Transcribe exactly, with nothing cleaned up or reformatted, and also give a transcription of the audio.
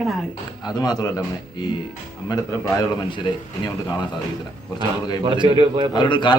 അത് മാത്രമല്ല അമ്മ, ഈ അമ്മയുടെ അത്ര പ്രായമുള്ള മനുഷ്യരെ ഇനി അങ്ങോട്ട് കാണാൻ സാധിക്കത്തില്ല. കുറച്ച് നാളുകൾ കഴിയുമ്പോഴത്തേന് അവരുടെ കാലം.